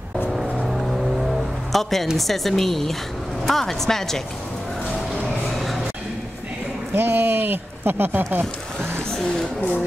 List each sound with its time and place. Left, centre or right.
0.7 s music: centre
2.1 s a woman's voice: centre
5.1 s music: centre
6.9 s speech: right
9.1 s speech: centre